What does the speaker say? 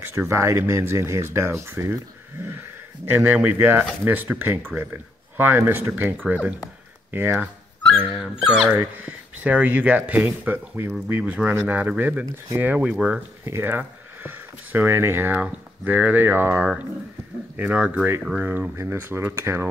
Extra vitamins in his dog food. And then we've got Mr. Pink Ribbon. Hi, Mr. Pink Ribbon. Yeah, I'm sorry. Sorry you got pink, but we was running out of ribbons. Yeah, we were. Yeah. So anyhow, there they are in our great room in this little kennel.